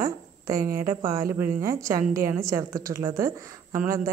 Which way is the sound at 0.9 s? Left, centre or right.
Centre.